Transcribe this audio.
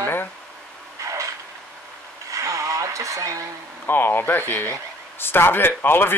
Man. Aw, just Aw, Becky. Stop it, all of you.